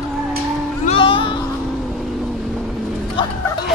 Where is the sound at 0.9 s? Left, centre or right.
Centre.